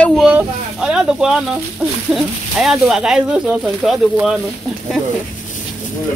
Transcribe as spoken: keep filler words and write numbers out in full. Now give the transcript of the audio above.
Ewuo, ọ dịkwa ọnụ. Anyị adịwa ka anyị zụ sọsọ nke ọ dịkwa ọnụ.